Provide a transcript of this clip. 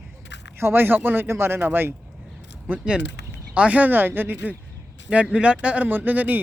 সবাই সফল হইতে পারে না ভাই, বুঝছেন? আসা যায় যদি 1.5-2 লাখ টাকার মধ্যে যদি।